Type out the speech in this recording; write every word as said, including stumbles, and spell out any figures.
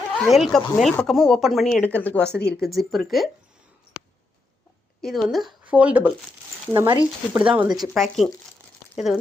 மேல் கப் மேல் பக்கமும் ஓப்பன் பண்ணி எடுக்கிறதுக்கு வசதி இருக்குது, ஜிப் இருக்குது. இது வந்து ஃபோல்டபுள். இந்த மாதிரி இப்படி தான் வந்துச்சு பேக்கிங். இது வந்து.